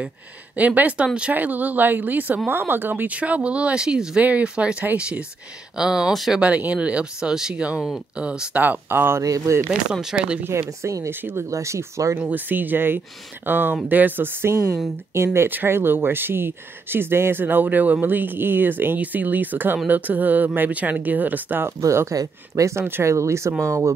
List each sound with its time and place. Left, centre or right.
0.6 s speech: right; by 6.4 s centre
6.4 s speech: right
9.2 s speech: right
10.1 s speech: centre
10.8 s speech: right
11.1 s speech: right
11.5 s speech: right
12.2 s speech: right
21.8 s speech: right